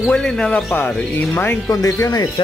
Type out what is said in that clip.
Huele nada par y más en condiciones.